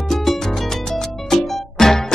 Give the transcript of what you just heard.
(no speech)